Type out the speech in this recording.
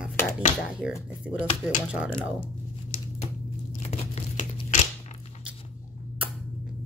I forgot these out here. Let's see what else Spirit wants y'all to know.